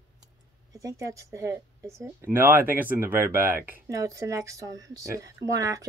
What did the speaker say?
I think that's the hit, is it? No, I think it's in the very back. No, it's the next one. It's the one after.